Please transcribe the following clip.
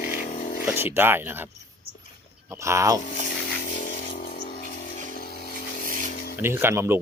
ก็ฉีดได้นะครับ มะพร้าว อันนี้คือการบำรุง